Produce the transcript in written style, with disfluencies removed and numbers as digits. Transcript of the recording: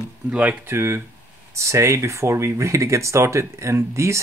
Like to say before we really get started, and these